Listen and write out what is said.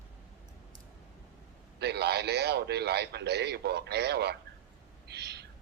ได้หลายแล้ว ได้หลายปานใดบอกแหน่ว่า